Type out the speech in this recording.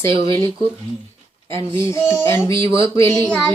Sell very good and we work very.